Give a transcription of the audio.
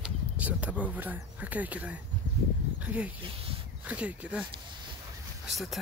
Staat daar boven daar. Ga kijken daar. Ga kijken. Ga kijken daar. Wat staat daar?